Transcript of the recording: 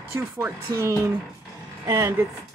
214, and it's